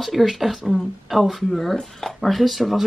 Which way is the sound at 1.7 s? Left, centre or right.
Centre.